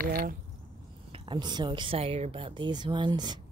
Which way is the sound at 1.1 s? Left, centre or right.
Centre.